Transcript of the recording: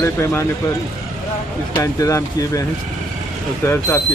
बड़े पैमाने पर इसका इंतज़ाम किए हुए हैं और शहर साहब की।